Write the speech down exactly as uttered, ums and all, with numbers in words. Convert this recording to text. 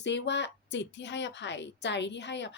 ซิว่าจิตที่ให้อภัยใจที่ให้อภัย